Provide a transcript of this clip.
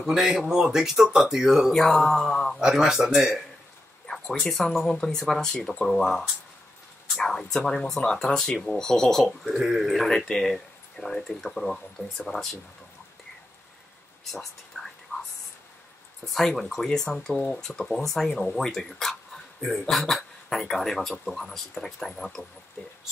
年もうできとったっていう、いやー、ありましたね。いや、小出さんの本当に素晴らしいところは、いや、いつまでもその新しい方法をやられているところは本当に素晴らしいなと思って見させていただいてます。最後に小出さんとちょっと盆栽への思いというか、何かあればちょっとお話しいただきたいなと思って。